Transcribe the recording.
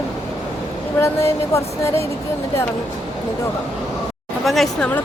ഇവിടെ നിന്ന് ഇനി കുറച്ച് നേരം ഇരിക്കും, എന്നിട്ട് ഇറങ്ങും, എന്നിട്ട് നോക്കാം. അപ്പം കഴിച്ച് നമ്മൾ.